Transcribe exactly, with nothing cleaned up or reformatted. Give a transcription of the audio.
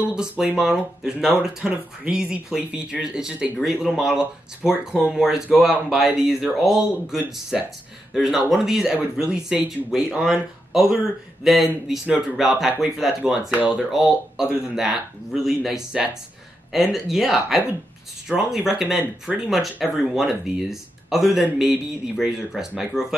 Little display model. There's not a ton of crazy play features. It's just a great little model. Support Clone Wars. Go out and buy these. They're all good sets. There's not one of these I would really say to wait on, other than the Snowtrooper Battle Pack. Wait for that to go on sale. They're all, other than that, really nice sets. And yeah, I would strongly recommend pretty much every one of these, other than maybe the Razor Crest Micro Fighter.